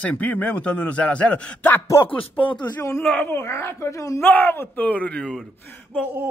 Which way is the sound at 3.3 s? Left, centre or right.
Left.